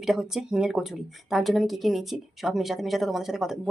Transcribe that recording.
এটা হচ্ছে হিঙের কচুরি। তার জন্য আমি কী কী নিচ্ছি সব মেশাতে মেশাতে তোমাদের সাথে কথা।